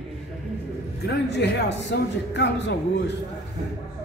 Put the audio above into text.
Grande reação de Carlos Augusto.